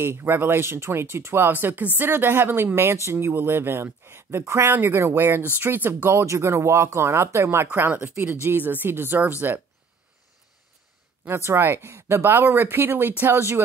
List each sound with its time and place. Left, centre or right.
0.0 s speech: right
6.0 s speech: right
7.7 s speech: right
11.2 s speech: right